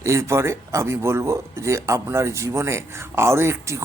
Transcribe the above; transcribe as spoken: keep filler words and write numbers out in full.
এরপরে আমি বলবো যে আপনার জীবনে আরও একটি।